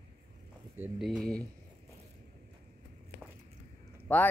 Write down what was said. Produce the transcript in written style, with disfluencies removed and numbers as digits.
Jadi Pak,